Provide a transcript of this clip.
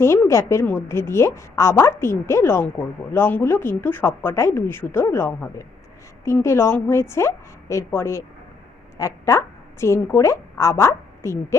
Same গ্যাপের মধ্যে দিয়ে আবার তিনটে লং করব। লংগুলো কিন্তু সবকটাই দুই সুতোর লং হবে। তিনটে লং হয়েছে, এরপরে একটা চেন করে আবার তিনটে।